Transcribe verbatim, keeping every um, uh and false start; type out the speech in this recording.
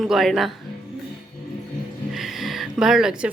গয়না, ভালো লাগছে।